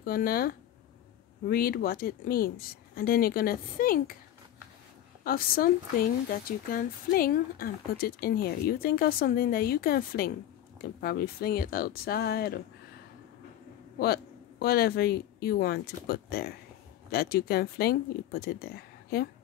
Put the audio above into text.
Gonna read what it means, and then you're gonna think of something that you can fling and put it in here. You think of something that you can fling. You can probably fling it outside or whatever you want to put there that you can fling, you put it there. Okay?